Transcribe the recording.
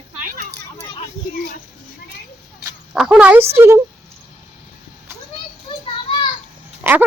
এখন আইসক্রিম। এখন।